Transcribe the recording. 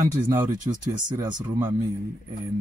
Country is now reduced to a serious rumor mill, and